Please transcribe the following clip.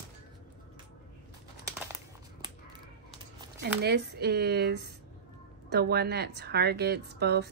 And this is the one that targets both